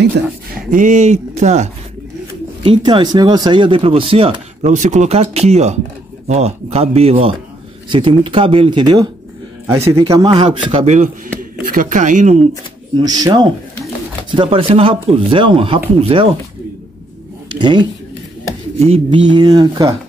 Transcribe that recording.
Eita. Eita. Então, esse negócio aí eu dei pra você, ó. Pra você colocar aqui, ó. Ó, o cabelo, ó. Você tem muito cabelo, entendeu? Aí você tem que amarrar, porque seu cabelo fica caindo no chão. Você tá parecendo Rapunzel, mano. Rapunzel. Hein? E Bianca.